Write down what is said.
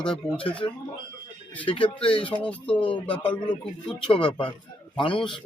পৌঁছেছে। সেক্ষেত্রে এই সমস্ত ব্যাপারগুলো খুব তুচ্ছ ব্যাপার। মানুষ।